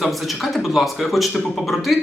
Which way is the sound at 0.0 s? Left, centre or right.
Centre.